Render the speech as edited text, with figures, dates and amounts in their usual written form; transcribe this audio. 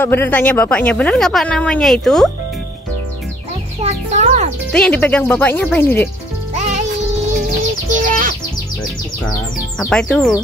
Bener tanya bapaknya, bener nggak Pak namanya itu? Itu yang dipegang bapaknya apa ini, Dek? Bukan. Apa itu?